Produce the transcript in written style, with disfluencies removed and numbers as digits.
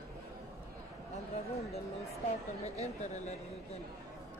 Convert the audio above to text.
Andra ronden, man startar med enter eller den.